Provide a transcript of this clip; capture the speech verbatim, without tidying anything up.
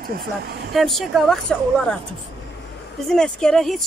Atmayıblar. Həmişə qabaqca onlar atıb. Bizim əsgərə heç.